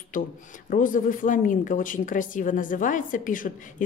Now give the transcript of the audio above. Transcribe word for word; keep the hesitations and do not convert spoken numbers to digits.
Розовый фламинго очень красиво называется, пишут.